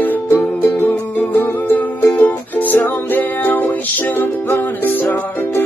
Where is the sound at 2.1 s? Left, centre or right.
Left.